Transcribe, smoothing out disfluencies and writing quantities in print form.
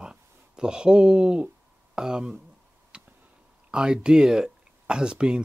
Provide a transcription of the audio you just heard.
The whole idea has been